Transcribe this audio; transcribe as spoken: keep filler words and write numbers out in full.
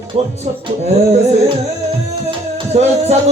ছটফট করতেছে। সৈয়দ।